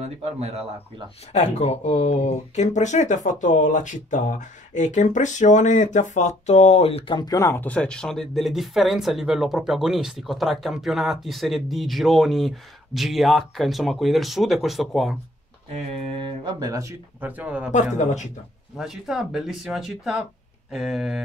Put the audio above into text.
Di Parma era l'Aquila. Ecco, oh, che impressione ti ha fatto la città e che impressione ti ha fatto il campionato? Se ci sono delle differenze a livello proprio agonistico tra campionati, Serie D, gironi, G, H, insomma quelli del sud e questo qua. Vabbè, partiamo dalla prima Parti dalla città. La città, bellissima città.